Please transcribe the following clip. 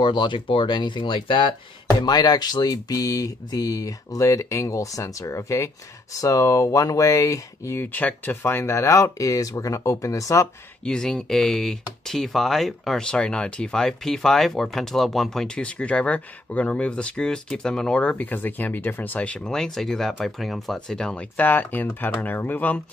Logic board, anything like that. It might actually be the lid angle sensor, okay? So one way you check to find that out is we're going to open this up using a T5, or sorry, not a T5, P5 or Pentalobe 1.2 screwdriver. We're going to remove the screws, keep them in order because they can be different size, shape, and lengths. I do that by putting them flat side down like that. In the pattern, I remove them.